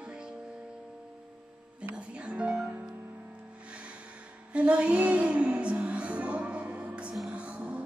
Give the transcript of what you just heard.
בלוויין. אלוהים, זה רחוק, זה רחוק.